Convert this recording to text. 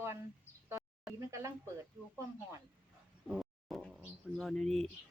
อน ตอนนี้มันกำลังเปิดอยู่ความร้อน ໂອ້ ເພິ່ນເວົ້າແນວນີ້.